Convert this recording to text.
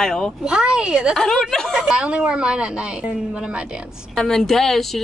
Why? That's I don't know. I only wear mine at night and when I'm at dance. And then Des, she